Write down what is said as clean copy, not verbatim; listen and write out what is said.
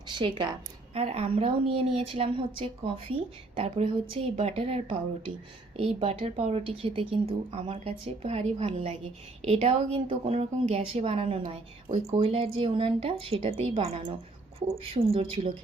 সেকা। আর আমরাও নিয়ে নিয়েছিলাম হচ্ছে কফি, তারপরে হচ্ছে এই বাটার আর পাউরুটি। এই বাটার পাউরুটি খেতে কিন্তু আমার কাছে ভারী ভালো লাগে। এটাও কিন্তু কোনো রকম গ্যাসে বানানো নয়, ওই কয়লার যে উনানটা সেটাতেই বানানো। খুব সুন্দর ছিল।